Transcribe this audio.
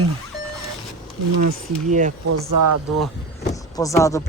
У нас є позаду.